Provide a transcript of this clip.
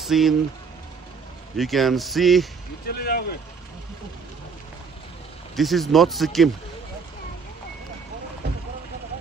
Scene you can see. This is North Sikkim.